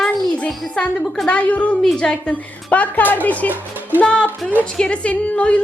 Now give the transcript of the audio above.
Gelmeyecekti. Sen de bu kadar yorulmayacaktın. Bak kardeşin ne yaptı? 3 kere senin oyun.